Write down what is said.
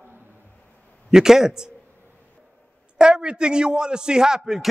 You can't. Everything you want to see happen.